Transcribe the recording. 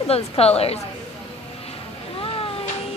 Those colors. Hi.